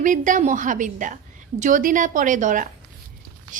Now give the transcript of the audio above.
বিদ্যা মহাবিদ্যা, যদি না পড়ে দরা।